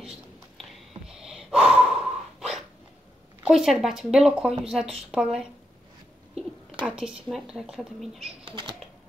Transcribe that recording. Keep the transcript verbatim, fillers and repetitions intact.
Koji sad bacim? Bilo koju, zato što pogledaj. A ti si me rekla da menjaš u žutu.